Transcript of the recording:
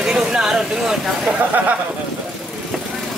Hidup na, Ron, deungon.